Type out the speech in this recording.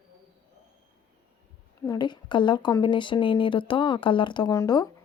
ನೋಡಿ, colour combination ಏನಿರುತ್ತೋ ಆ colour ತೊಗೊಂಡು.